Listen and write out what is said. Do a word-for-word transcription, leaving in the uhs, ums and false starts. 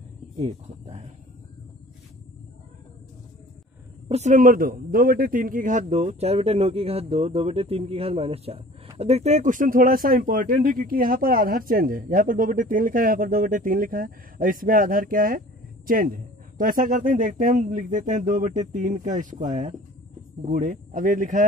एक होता है। प्रश्न नंबर दो, दो बटे तीन की घात दो, चार बटे नौ की घात दो, दो बटे तीन की घात माइनस चार। अब देखते हैं क्वेश्चन थोड़ा सा इंपॉर्टेंट है क्योंकि यहाँ पर आधार चेंज है, यहाँ पर दो बटे तीन लिखा है, यहाँ पर दो बटे तीन लिखा है और इसमें आधार क्या है, चेंज है। तो ऐसा करते हैं, देखते हैं, हम लिख देते हैं दो बटे तीन का स्क्वायर गुणे, अब ये लिखा है।